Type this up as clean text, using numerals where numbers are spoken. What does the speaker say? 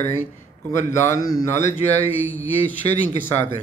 करें, क्योंकि नॉलेज जो है ये शेयरिंग के साथ है।